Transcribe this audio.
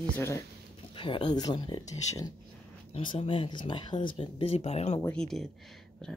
These are the pair of Uggs limited edition. I'm so mad because my husband, busybody, I don't know what he did, but